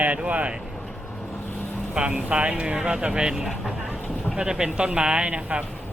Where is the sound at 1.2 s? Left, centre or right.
Left.